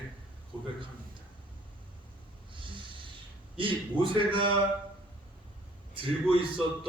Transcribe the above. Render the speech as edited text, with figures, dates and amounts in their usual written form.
고백합니다. 이 모세가 들고 있었던